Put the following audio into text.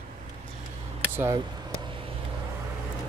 So.